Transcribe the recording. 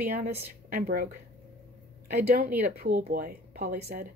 Be honest, I'm broke. I don't need a pool boy, Polly said.